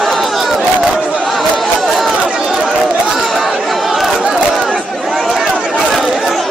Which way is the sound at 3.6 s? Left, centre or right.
Centre.